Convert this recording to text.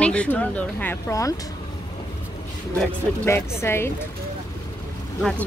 অনেক সুন্দর। হ্যাঁ, front, back side.